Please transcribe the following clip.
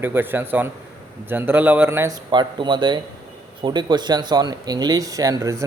Questions on general awareness, part टूमध्ये 40 questions on English and reasoning.